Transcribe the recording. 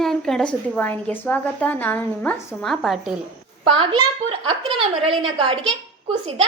9 ಕನ್ನಡ ಸುದ್ದಿವಾಹಿನಿಗೆ ಸ್ವಾಗತ. ನಾನು ನಿಮ್ಮ ಸುಮಾ ಪಾಟೀಲ್. ಪಾಗ್ಲಾಪುರ್ ಅಕ್ರಮ ಮರಳಿನ ಗಾಡಿಗೆ ಕುಸಿದ.